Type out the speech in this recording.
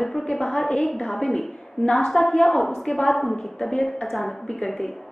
हमीरपुर के बाहर एक ढाबे में नाश्ता किया और उसके बाद उनकी तबीयत अचानक बिगड़ गई।